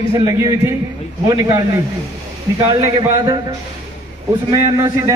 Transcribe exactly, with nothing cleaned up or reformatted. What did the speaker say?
से लगी हुई थी, वो निकाल ली। निकालने के बाद उसमें N O C.